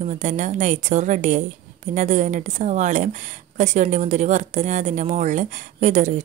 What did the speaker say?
തന്നെ നെയ്ച്ചോറ് റെഡിയായി. പിന്നെ അത് കഴിഞ്ഞിട്ട് സവാളയും കശുവണ്ടി മുന്തിരി വറുത്ത് ഞാൻ അതിന്റെ മുകളിൽ വിതറി.